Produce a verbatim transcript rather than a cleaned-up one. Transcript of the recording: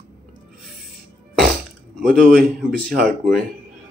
মইতো বেছি হাৰ্ড কৰে।